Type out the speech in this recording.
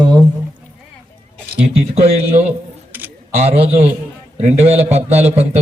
ఈ టిడ్కో ఇల్లు ఆ రోజు 2014-19.